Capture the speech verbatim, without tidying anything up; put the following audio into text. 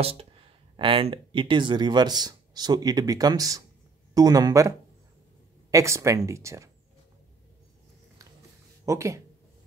And it is reverse, so it becomes two number expenditure. Okay.